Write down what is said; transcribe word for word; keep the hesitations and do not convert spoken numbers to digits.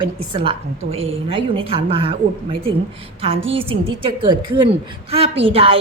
เป็นอิสระของตัวเองนะอยู่ในฐานมหาอุดหมายถึงฐานที่สิ่งที่จะเกิดขึ้น ถ้าปีใด